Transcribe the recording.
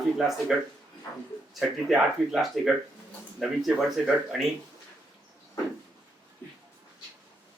आठवी क्लासचे गट, छठी ते आठवी क्लासचे गट, नवीचे वरचे गट आणि.